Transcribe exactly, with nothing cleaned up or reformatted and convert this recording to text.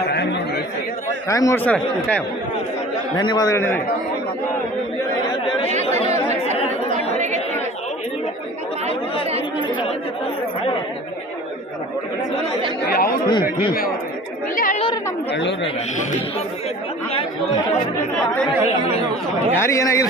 Time ನೋಡಿ sir, time. ಧನ್ಯವಾದಗಳು ನಿನಗೆ. ಹ್ಞೂ ಹ್ಞೂ ಇಲ್ಲಿ ಹಳ್ಳೂರು ನಮ್ದು. ಯಾರಿಗೆ ಏನಾಗಿಲ್ಲ.